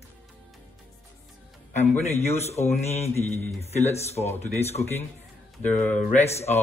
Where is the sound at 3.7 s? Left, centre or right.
Left.